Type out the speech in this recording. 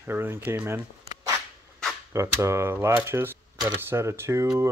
Everything came in. Got the latches. Got a set of two.